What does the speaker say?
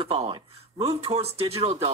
The following. Move towards digital.